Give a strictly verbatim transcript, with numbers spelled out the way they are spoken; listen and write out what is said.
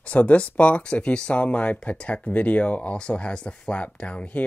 So this box, if you saw my Patek video, also has the flap down here.